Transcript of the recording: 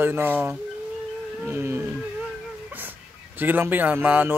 Na. Sige lang, Bing, maano.